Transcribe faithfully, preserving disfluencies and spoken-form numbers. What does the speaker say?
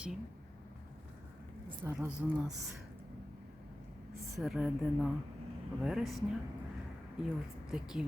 Зараз у нас середина вересня, і от такі.